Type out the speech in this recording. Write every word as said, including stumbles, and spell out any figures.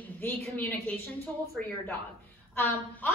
The communication tool for your dog. Um,